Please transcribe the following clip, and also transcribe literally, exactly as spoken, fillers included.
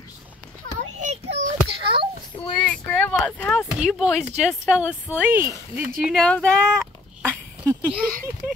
We're at Grandma's house. You boys just fell asleep. Did you know that? Yeah.